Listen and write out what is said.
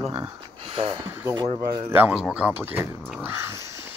Don't worry about it. That one's more complicated.